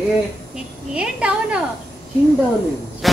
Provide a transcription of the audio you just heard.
ಏನ್ ಡೌನ್? ಚಿನ್ ಡೌನ್.